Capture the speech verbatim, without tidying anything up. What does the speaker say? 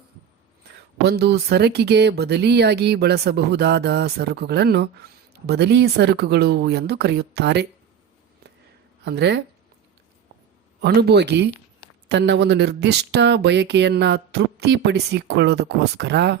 ಒಂದು ಸರಕಿಗೆ ಬದಲಿಯಾಗಿ ಬಳಸಬಹುದಾದ ಸರಕುಗಳನ್ನು ಬದಲಿ ಸರಕುಗಳು ಎಂದು ಕರೆಯುತ್ತಾರೆ. ಅಂದರೆ ಅನುಭೋಗಿ ತನ್ನ ಒಂದು ನಿರ್ದಿಷ್ಟ ಬಯಕೆಯನ್ನು ತೃಪ್ತಿಪಡಿಸಿಕೊಳ್ಳೋದಕ್ಕೋಸ್ಕರ.